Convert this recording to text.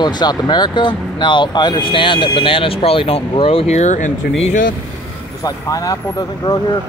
In South America. Now, I understand that bananas probably don't grow here in Tunisia, just like pineapple doesn't grow here.